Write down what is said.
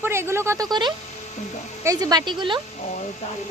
পরে এগুলো কত করে? এই যে বাটিগুলো?